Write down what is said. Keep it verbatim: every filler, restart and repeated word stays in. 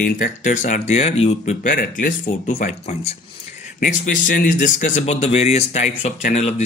Factors are there, you prepare at least four to five points. Next question is discuss about the various types of channel of the.